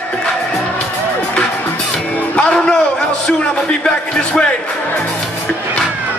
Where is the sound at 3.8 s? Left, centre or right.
Centre.